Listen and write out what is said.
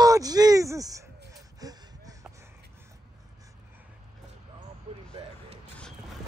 Oh, Jesus. I'll put him back.